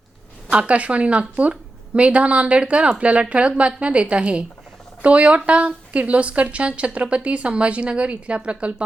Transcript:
आकाशवाणी नागपूर, मेधा नांदेडकर आपल्याला ठळक बातम्या देत आहे. टोयोटा किर्लोस्करच्या छत्रपती संभाजीनगर इथल्या प्रकल्पा.